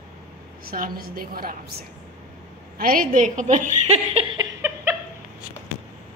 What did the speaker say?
सामने से देखो आराम से, अरे देखो।